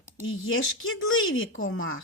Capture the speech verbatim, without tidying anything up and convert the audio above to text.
І є шкідливі комахи.